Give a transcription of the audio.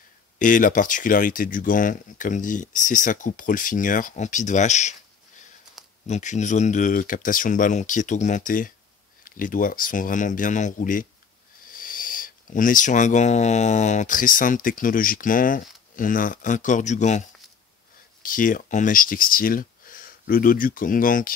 Et la particularité du gant, comme dit, c'est sa coupe Rollfinger en pied de vache. Donc une zone de captation de ballon qui est augmentée. Les doigts sont vraiment bien enroulés. On est sur un gant très simple technologiquement. On a un corps du gant qui est en mèche textile. Le dos du gant qui